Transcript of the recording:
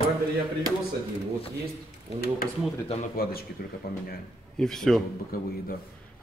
Бампер я привез один, вот есть, он его посмотрит, там накладочки только поменяем. И все. Вот боковые, да.